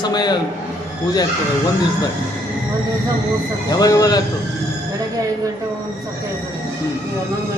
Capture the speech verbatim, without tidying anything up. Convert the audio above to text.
ಸಮಯ ಪೂಜೆ ಆಗ್ತದೆ ಒಂದು ದಿವಸದಾಗ? ಒಂದು ದಿವಸ ಮೂರು ಸರ್ತಿ. ಯಾವಾಗ ಯಾವಾಗ ಆಗ್ತದೆ? ಬೆಳಗ್ಗೆ ಐದು ಗಂಟೆ ಒಂದು ಸರ್ತಿ ಆಗ್ತದೆ. ಹ್ಮ್. ಈಗ ಹನ್ನೊಂದು.